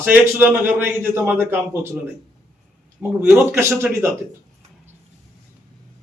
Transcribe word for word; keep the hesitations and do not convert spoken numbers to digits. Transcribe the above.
असं एक सुद्धा नगर नाही की जिथं माझं काम पोचलं नाही. मग विरोध कशासाठी जाते?